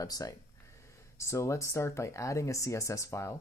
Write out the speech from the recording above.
Website. So let's start by adding a CSS file.